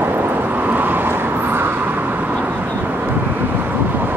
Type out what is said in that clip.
(no speech)